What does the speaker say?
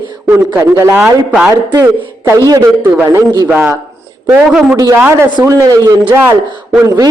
உன் கண்களால் பார்த்து கையெடுத்து வணங்கி வா. போக முடியாத சூழ்நிலை என்றால் உன்